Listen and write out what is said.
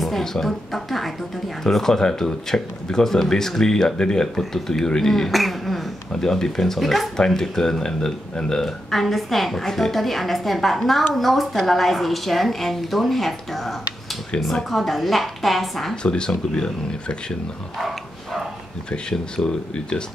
This one. Doctor, I totally understand. So the course I have to check because basically that day I put it to you already. It all depends on the time taken and the. Understand. Okay. I totally understand. But now no sterilization and don't have the so-called the lab test. So this one could be an infection. Infection. So you just.